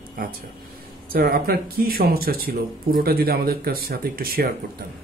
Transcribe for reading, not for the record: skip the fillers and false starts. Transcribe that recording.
আচ্ছা স্যার, আপনার কি সমস্যা ছিল পুরোটা যদি আমাদের সাথে একটু শেয়ার করতেন।